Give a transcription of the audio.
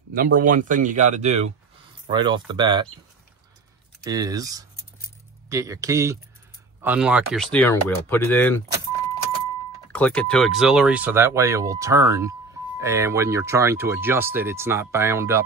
Number one thing you got to do right off the bat is get your key, unlock your steering wheel, put it in, click it to auxiliary so that way it will turn, and when you're trying to adjust it, it's not bound up.